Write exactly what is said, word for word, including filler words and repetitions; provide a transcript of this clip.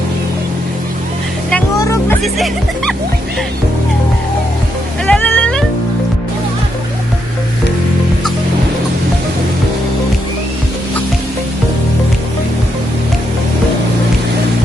Nangurog na si Sis. Ala, ala, ala.